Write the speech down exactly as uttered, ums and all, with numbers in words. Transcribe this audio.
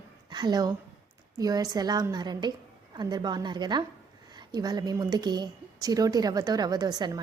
Hello viewers, ఎలా ఉన్నారండి? అందరు బాగున్నారు కదా? ఇవాళ మీ ముందుకి చిరోటి రవ్వతో రవ్వ దోశ అనమాట.